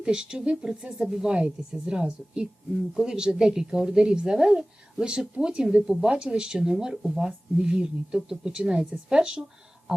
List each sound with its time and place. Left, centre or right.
0.0 s speech: centre